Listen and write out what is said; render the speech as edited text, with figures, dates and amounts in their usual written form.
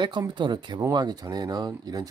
새 컴퓨터를 개봉하기 전에는 이런